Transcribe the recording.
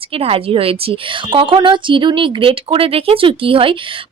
আজকের হাজির হয়েছি। কখনো চিরুনি গ্রেট করে দেখেছো কি হয়?